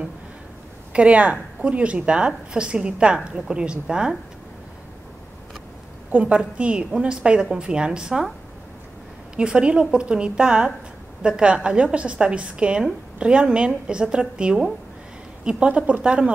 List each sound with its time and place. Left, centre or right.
0.9 s a woman's voice: right
6.1 s a woman's voice: right
9.4 s a woman's voice: centre